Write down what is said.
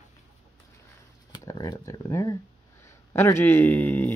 Put that right up there. Energy.